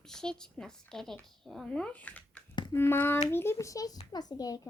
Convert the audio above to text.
Bir şey çıkması gerekiyormuş. Mavili bir şey çıkması gerekiyor.